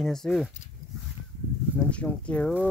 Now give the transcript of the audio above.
No xwb. No tsis zoo kiag.